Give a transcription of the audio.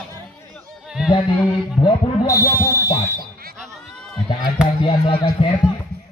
Menjadi 22-24. Ancang-ancang dia melakukan servis.